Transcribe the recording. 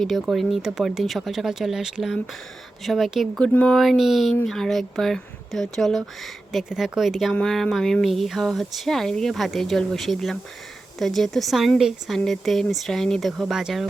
Video করিনি, তো পরদিন সকাল সকাল চলে আসলাম। তো সবাইকে গুড মর্নিং আরও একবার। তো চলো দেখতে থাকো, এদিকে আমার মামির ম্যাগি খাওয়া হচ্ছে, আর এদিকে ভাতের জল বসিয়ে দিলাম। তো যেহেতু সানডেতে মিশ্রায়নি দেখো বাজারও।